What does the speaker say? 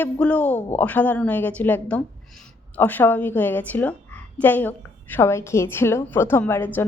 শেপগুলো অসাধারণ হয়ে গেছিলো, একদম অস্বাভাবিক হয়ে গেছিলো। যাই হোক, সবাই খেয়েছিল প্রথমবারের জন্য।